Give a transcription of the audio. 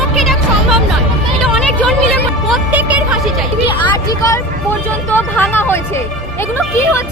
এটা সম্ভব নয়, এটা অনেকজন মিলে প্রত্যেকের ফাঁসি চাই। আরজিকর পর্যন্ত ভাঙা হয়েছে, এগুলো কি হচ্ছে?